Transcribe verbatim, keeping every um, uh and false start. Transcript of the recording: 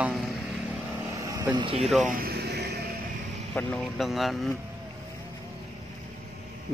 Pencirong penuh dengan.